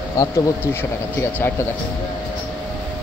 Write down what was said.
মাত্র 3200 টাকা। ঠিক আছে, আরেকটা দেখেন।